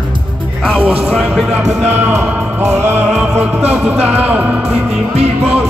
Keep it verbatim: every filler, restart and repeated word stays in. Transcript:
I was tramping up and down, all around from town to town, meeting people.